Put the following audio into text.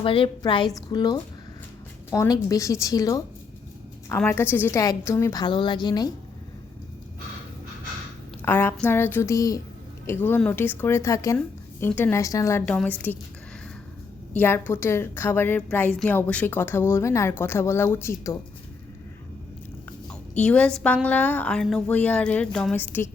খাবারের প্রাইসগুলো অনেক বেশি ছিল, আমার কাছে যেটা একদমই ভালো লাগে নাই। আর আপনারা যদি এগুলো নোটিস করে থাকেন, ইন্টারন্যাশনাল আর ডোমেস্টিক এয়ারপোর্টের খাবারের প্রাইস নিয়ে অবশ্যই কথা বলবেন, আর কথা বলা উচিতও। ইউএস বাংলা আর নোভো এয়ারের ডোমেস্টিক।